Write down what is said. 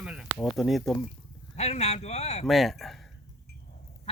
โอ้ตัวนี้ตัว ให้ตั้งนานตัว แม่